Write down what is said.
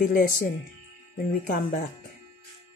Lesson when we come back.